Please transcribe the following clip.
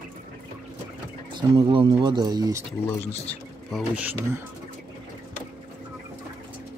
Самое главное, вода есть, влажность повышенная.